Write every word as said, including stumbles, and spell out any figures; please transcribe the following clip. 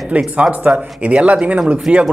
Netflix, Hotstar இது எல்லாத்தையுமே நம்மளுக்கு ஃப்ரீயாக.